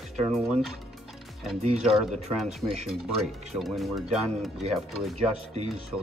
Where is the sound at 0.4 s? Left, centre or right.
Centre.